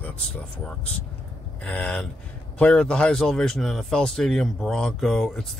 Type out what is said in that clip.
That stuff works. And player at the highest elevation in NFL stadium, Bronco. It's